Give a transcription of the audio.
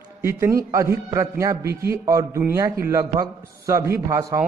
इतनी अधिक प्रतियां बिकी और दुनिया की लगभग सभी भाषाओं।